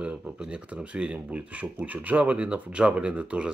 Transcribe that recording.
По некоторым сведениям, будет еще куча джавелинов. Джавелины тоже.